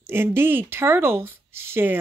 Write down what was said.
Indeed, turtle's shell.